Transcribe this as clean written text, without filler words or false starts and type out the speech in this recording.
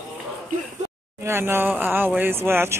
Yeah, I know I always, well, I